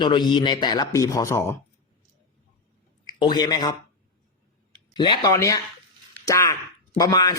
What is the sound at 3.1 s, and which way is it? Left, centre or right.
Speech, centre.